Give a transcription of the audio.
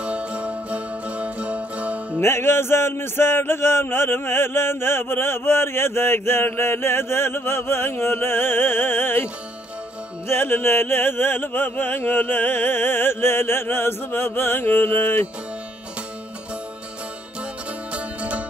Ne güzel misarlı gamlarım elende bura var gedek derlele del baban öley. Deli lele del baban öle, lele nazlı baban öle.